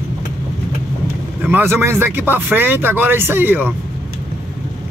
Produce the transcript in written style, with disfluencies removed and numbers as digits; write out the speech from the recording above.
É mais ou menos daqui pra frente, agora é isso aí, ó.